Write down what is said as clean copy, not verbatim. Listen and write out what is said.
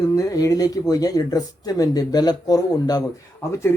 നിന്ന് 7ലേക്ക് പോയി കഴിഞ്ഞാൽ അഡ്ജസ്റ്റ്മെന്റ്, ബലക്കുറവ് ഉണ്ടാകും. അപ്പോൾ ചെറിയ